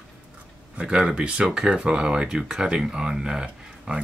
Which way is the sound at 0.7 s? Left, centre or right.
Centre.